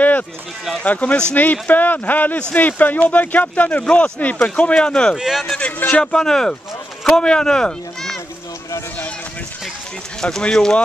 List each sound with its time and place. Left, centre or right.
0.8 s speech: left
3.8 s speech: centre
4.2 s speech: left
4.7 s speech: centre
5.1 s speech: centre
5.6 s speech: left
6.1 s speech: centre
10.4 s speech: centre